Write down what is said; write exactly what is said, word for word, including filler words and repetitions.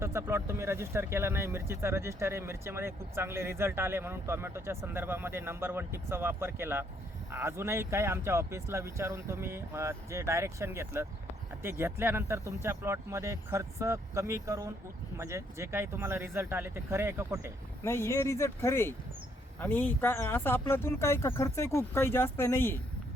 टोमॅटोचा प्लॉट तुम्ही रजिस्टर केला नाही, मिरचीचा रजिस्टर आहे, मिरचीमध्ये खूप चांगले रिझल्ट आले म्हणून टोमॅटोच्या संदर्भामध्ये नंबर वन टिपचा वापर केला. अजूनही काही आमच्या ऑफिसला विचारून तुम्ही अ, जे डायरेक्शन घेतलं ते घेतल्यानंतर तुमच्या प्लॉटमध्ये खर्च कमी करून उत- म्हणजे जे काही तुम्हाला रिझल्ट आले ते खरे आहे का खोटे? नाही, हे रिझल्ट खरे आणि काय असं आपल्यातून काही खर्च खूप काही जास्त नाही आहे.